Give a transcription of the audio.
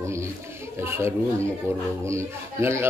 يشهده المقربون.